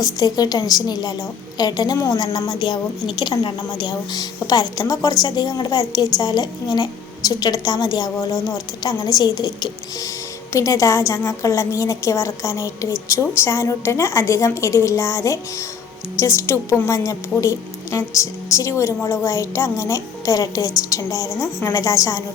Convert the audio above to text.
ദിവസത്തേക്ക് ടെൻഷനില്ലല്ലോ. ഏട്ടന് 3 എണ്ണം മതിയാവും, എനിക്ക് 2 എണ്ണം മതിയാവും. അപ്പോൾ പരത്തുമ്പോൾ കുറച്ചധികം അങ്ങോട്ട് പരത്തി വെച്ചാൽ ഇങ്ങനെ ചുട്ടെടുത്താൽ മതിയാവുമല്ലോ എന്ന് ഓർത്തിട്ട് അങ്ങനെ ചെയ്ത് വെക്കും. പിന്നെ ഇതാ ഞങ്ങൾക്കുള്ള മീനൊക്കെ വറുക്കാനായിട്ട് വെച്ചു. ഷാനൂട്ടന് അധികം എരിവില്ലാതെ ജസ്റ്റ് ഉപ്പും മഞ്ഞൾപ്പൊടിയും ഇച്ചിരി കുരുമുളകുമായിട്ട് അങ്ങനെ പുരട്ടി വെച്ചിട്ടുണ്ടായിരുന്നു. അങ്ങനെ ഇതാ.